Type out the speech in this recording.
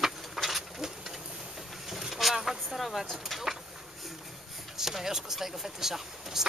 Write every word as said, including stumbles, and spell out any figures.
Ola, chodź sterować. Trzymaj Joszku swojego fetysza.